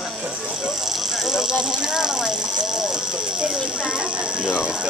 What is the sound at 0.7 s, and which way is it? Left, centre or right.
Speech, centre.